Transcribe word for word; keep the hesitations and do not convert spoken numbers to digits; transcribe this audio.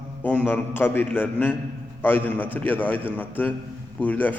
onların kabirlerini aydınlatır ya da aydınlattı buyurdu.